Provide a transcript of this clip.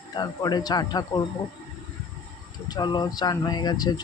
তারপরে চাটা করব। তো চলো, চান হয়ে গেছে।